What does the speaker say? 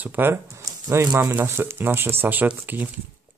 Super. No i mamy nasze saszetki.